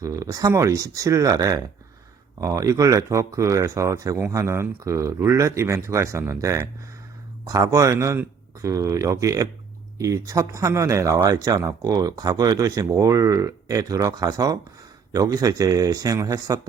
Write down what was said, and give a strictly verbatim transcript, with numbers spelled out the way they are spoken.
그 삼월 이십칠 일 날에 어, 이글 네트워크에서 제공하는 그 룰렛 이벤트가 있었는데, 과거에는 그 여기 앱 이 첫 화면에 나와 있지 않았고, 과거에도 이제 몰에 들어가서 여기서 이제 시행을 했었던.